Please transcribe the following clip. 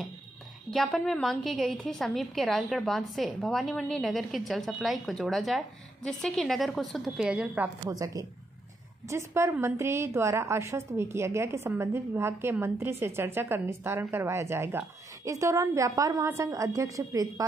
ज्ञापन में मांग की गई थी समीप के राजगढ़ बांध से भवानी मंडी नगर की जल सप्लाई को जोड़ा जाए, जिससे कि नगर को शुद्ध पेयजल प्राप्त हो सके, जिस पर मंत्री द्वारा आश्वस्त भी किया गया कि संबंधित विभाग के मंत्री से चर्चा कर निस्तारण करवाया जाएगा। इस दौरान व्यापार महासंघ अध्यक्ष प्रीतपाल।